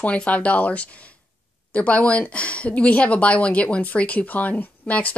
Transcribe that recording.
$25. They're buy one. We have a buy one, get one free coupon. Max